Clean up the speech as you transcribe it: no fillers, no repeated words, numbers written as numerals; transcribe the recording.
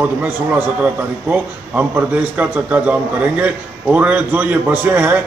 में 16-17 तारीख को हम प्रदेश का चक्का जाम करेंगे और जो ये बसें हैं।